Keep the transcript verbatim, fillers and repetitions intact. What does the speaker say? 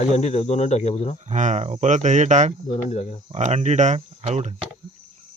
आधी अंडी दोन अंडी टाकूया बाजूला. हा, परत हे टाक. दोन अंडी टाकूया. अंडी टाक, हळू टाक.